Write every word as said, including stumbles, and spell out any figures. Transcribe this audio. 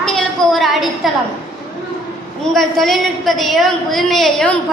எழுப்ப ஒரு அடித்தளம். உங்கள் தொழில்நுட்பத்தையும் புதுமையையும்.